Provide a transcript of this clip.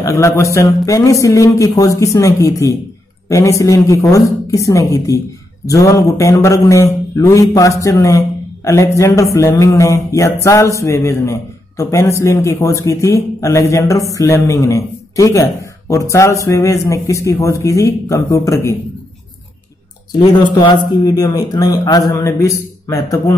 अगला question, penicillin की खोज किसने की थी? पेनिसिलिन की खोज किसने की थी? जॉन गुटेनबर्ग ने, लुई पास्चर ने, अलेक्जेंडर फ्लेमिंग ने या चार्ल्स बेबेज ने? तो पेनिसिलिन की खोज की थी अलेक्जेंडर फ्लेमिंग ने। ठीक है, और चार्ल्स बेबेज ने किसकी खोज की थी? कंप्यूटर की। चलिए दोस्तों, आज की वीडियो में इतना ही। आज हमने 20 महत्वपूर्ण